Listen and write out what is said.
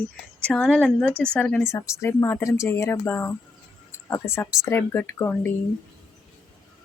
Channel అందరూ చూస్తారు కానీ సబ్స్క్రైబ్ మాత్రం చేయరబ్బా. ఒక సబ్స్క్రైబ్ కట్టుకోండి.